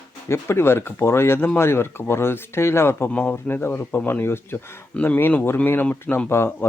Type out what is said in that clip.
எப்படி வறுக்க போகிறோம், எந்த மாதிரி வறுக்க போகிறோம், ஸ்டைலாக வறுப்போமா ஒரு இதாக வறுப்போமான்னு யோசித்தோம். அந்த மீன் ஒரு மீனை மட்டும் நம்ம.